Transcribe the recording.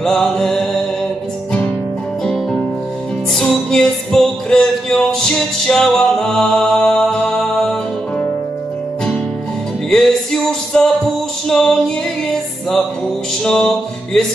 Planet. Cudnie spokrewnią się ciała nam. Jest już za późno, nie jest za późno, jest.